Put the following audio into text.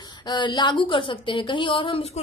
लागू कर सकते हैं, कहीं और हम इसको।